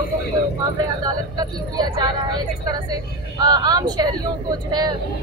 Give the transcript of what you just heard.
लोगों को मावरा अदालत कत्ल किया जा रहा है, जिस तरह से आम शहरियों को जो है।